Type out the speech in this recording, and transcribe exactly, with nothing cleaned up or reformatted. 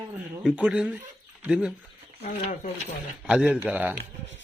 ఇంకోటి ఏంది దీని? అది అది కదా.